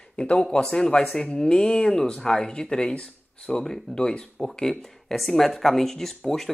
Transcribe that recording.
Então, o cosseno vai ser menos raiz de 3 sobre 2, porque é simetricamente disposto.